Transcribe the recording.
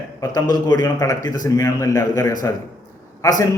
19 കോടിയോളം കളക്ട് ചെയ്ത സിനിമയാണെന്ന് എല്ലാവർക്കും അറിയാൻ സാധിക്കും. ആ സിനിമ.